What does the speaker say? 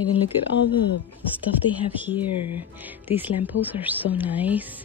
And look at all the stuff they have here. These lampposts are so nice.